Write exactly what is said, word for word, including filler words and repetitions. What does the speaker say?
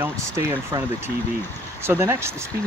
Don't stay in front of the T V. So the next, speaking